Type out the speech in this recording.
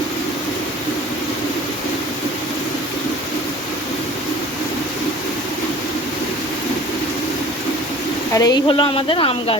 আর এই হলো আমাদের আম গাছ।